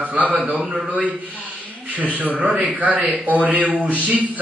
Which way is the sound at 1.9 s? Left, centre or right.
Right.